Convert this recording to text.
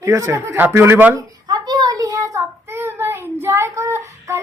ঠিক আছে, হ্যাপি হোলি বল। হ্যাপি হোলি। হ্যাঁ, সব থেকে এনজয় করো।